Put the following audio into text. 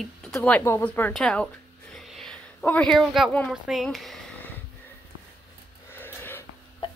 The light bulb was burnt out. Over here we've got one more thing.